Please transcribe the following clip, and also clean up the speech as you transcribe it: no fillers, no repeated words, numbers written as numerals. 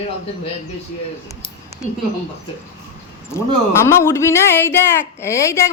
অর্ধেক হয়ে বেশি হয়ে গেছে লম্বা তো। আম্মা উঠবি না? এই দেখ, এই দেখ।